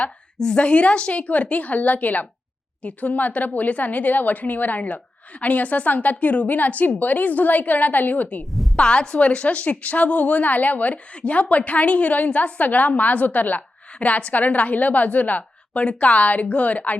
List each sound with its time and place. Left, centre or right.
0.3 s a woman's voice: centre; by 8.4 s left
8.7 s a woman's voice: left